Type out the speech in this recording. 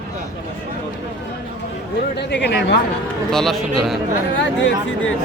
তলা সুন্দর, হ্যাঁ।